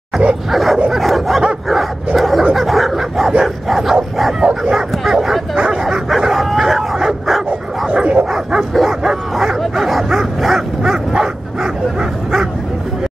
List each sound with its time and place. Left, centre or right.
0.5 s bow-wow: centre
0.9 s dog: centre
2.5 s bow-wow: centre
4.4 s speech: right
4.7 s bow-wow: centre
5.6 s bow-wow: centre
6.0 s bow-wow: centre
7.9 s dog: right
8.8 s bow-wow: centre